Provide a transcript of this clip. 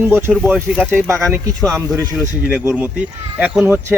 বছর বয়সী গাছে এই বাগানে কিছু আম ধরেছিল সিজনে গৌরমতি, এখন হচ্ছে।